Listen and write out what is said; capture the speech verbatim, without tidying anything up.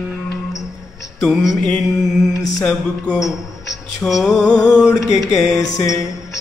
तुम इन सब को छोड़ के कैसे।